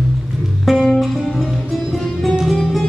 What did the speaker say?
(no speech)